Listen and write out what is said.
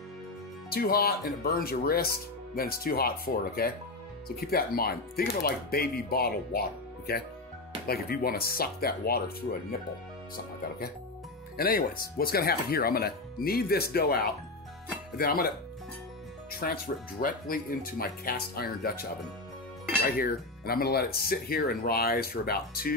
Too hot and it burns your wrist, then it's too hot for it, okay? So keep that in mind. Think of it like baby bottled water, okay? Like if you want to suck that water through a nipple, something like that, okay? And anyways, what's gonna happen here, I'm gonna knead this dough out, and then I'm gonna transfer it directly into my cast iron Dutch oven right here, and I'm gonna let it sit here and rise for about 2